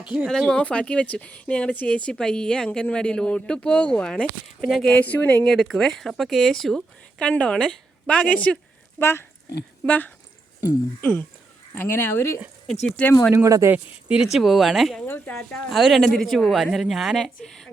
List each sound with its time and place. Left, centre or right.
0.0 s speech: centre
0.3 s speech: centre
4.9 s speech: left
5.5 s speech: centre
7.3 s speech: centre
9.0 s speech: left
9.8 s speech: centre
13.0 s speech: centre
13.3 s speech: right
14.1 s speech: centre